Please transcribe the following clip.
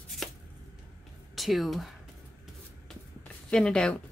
To thin it out.